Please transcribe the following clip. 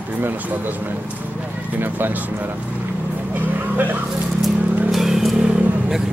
Ικανοποιημένος φαντάζομαι την εμφάνιση σήμερα. Μέχρι.